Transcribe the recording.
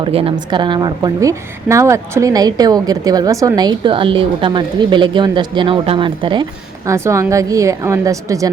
ಅವ್ರಿಗೆ ನಮಸ್ಕಾರನ ಮಾಡ್ಕೊಂಡ್ವಿ. ನಾವು ಆ್ಯಕ್ಚುಲಿ ನೈಟೇ ಹೋಗಿರ್ತೀವಲ್ವ, ಸೊ ನೈಟು ಅಲ್ಲಿ ಊಟ ಮಾಡ್ತೀವಿ. ಬೆಳಗ್ಗೆ ಒಂದಷ್ಟು ಜನ ಊಟ ಮಾಡ್ತಾರೆ. ಸೊ ಹಂಗಾಗಿ ಒಂದಷ್ಟು ಜನ.